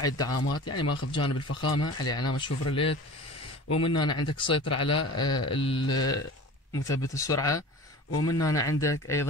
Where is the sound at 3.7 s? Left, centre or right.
Left.